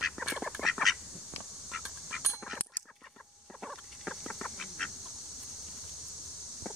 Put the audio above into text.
(no speech)